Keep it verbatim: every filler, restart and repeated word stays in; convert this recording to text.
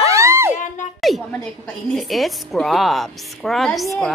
Ay! Wa man ko kainis. It's crabs. Crabs, Daniel.